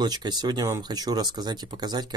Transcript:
Сегодня вам хочу рассказать и показать, как